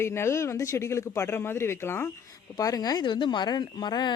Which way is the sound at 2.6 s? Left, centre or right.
Left.